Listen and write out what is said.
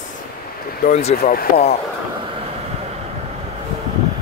To Dunn's River Park.